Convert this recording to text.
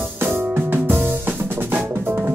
(no speech)